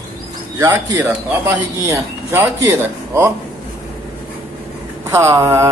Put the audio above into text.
Já, Kira, ó a barriguinha. Já, Kira, ó. Ah.